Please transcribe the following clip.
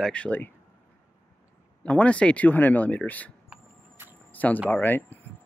Actually. I want to say 200 millimeters. Sounds about right.